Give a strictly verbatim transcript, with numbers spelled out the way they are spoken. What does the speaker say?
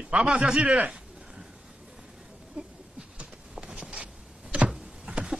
ဘာမှဆရာရှိတယ်။